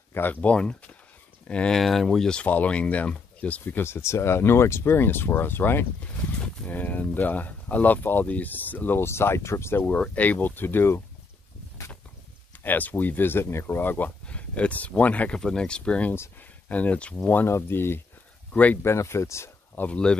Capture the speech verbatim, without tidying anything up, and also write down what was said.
Carbon, and we're just following them just because it's a new experience for us, right? And uh, I love all these little side trips that we're able to do as we visit Nicaragua. It's one heck of an experience, and it's one of the great benefits of living.